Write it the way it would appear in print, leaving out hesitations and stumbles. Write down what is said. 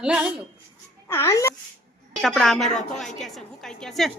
કપડા અમારા ધોવાઈ ગયા છે, સુકાઈ ગયા છે.